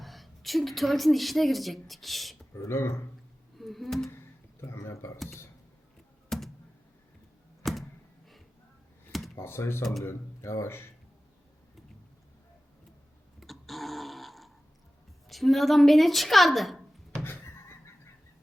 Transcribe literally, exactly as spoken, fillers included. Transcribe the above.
Çünkü tuvaletin içine girecektik. Öyle mi? Hı hı. Tamam, yaparız. Masayı sallıyorsun. Yavaş. Şimdi adam beni çıkardı.